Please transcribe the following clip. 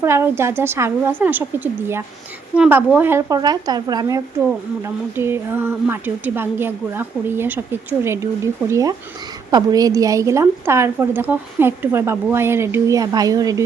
আরও যা যা সারুর আছে না সব কিছু দিয়া তোমার বাবুও হেল্প করায়। তারপর আমি একটু মোটামুটি মাটি উটি বাঙ্গিয়া গুঁড়া করিয়া সব কিছু রেডি উডি করিয়া বাবুরে দিয়াই গেলাম। তারপরে দেখো একটু পরে বাবু আয়া রেডি হইয়া, ভাইও রেডি।